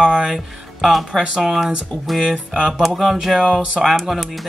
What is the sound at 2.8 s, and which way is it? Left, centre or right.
Speech, centre.